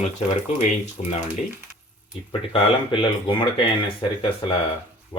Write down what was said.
వచ్చే వరకు వేయించుకుందామండి. ఇప్పటి కాలం పిల్లలు గుమ్మడికాయ అనేసరికి అసలు.